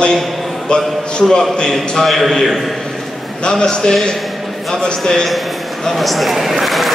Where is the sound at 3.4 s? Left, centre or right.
Left.